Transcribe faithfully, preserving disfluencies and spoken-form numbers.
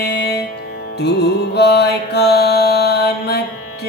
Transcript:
தூவாய்க்கான்.